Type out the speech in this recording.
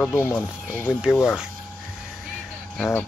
Продуман в импеллаж.